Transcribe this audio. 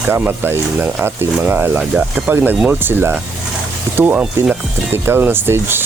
Kamatay ng ating mga alaga. Kapag nagmolt sila, ito ang pinaka-critical na stage.